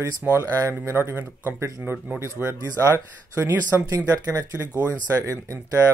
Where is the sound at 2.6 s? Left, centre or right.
Right.